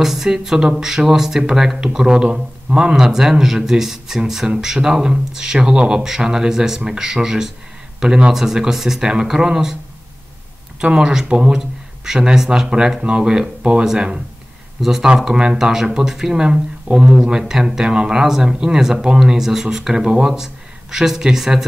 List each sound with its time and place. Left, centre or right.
0.0 s speech: centre
10.8 s speech: centre
16.4 s speech: centre
17.4 s speech: centre